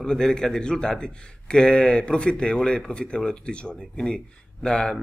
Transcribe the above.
Vedere che ha dei risultati, che è profittevole, profittevole tutti i giorni. Quindi da